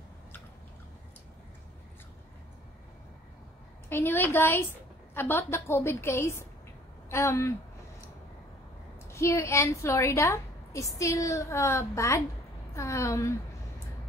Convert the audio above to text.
Anyway, guys, about the COVID case, here in Florida is still bad.